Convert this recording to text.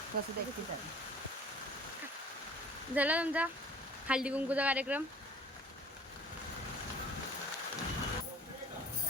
झाला तुमचा हळदी कुंकूचा कार्यक्रम?